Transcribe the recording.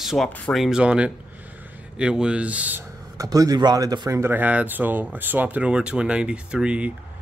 Swapped frames on it. It was completely rotted, the frame that I had, so I swapped it over to a 93.